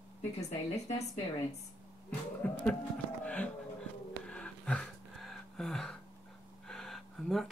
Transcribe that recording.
Because they lift their spirits. And that.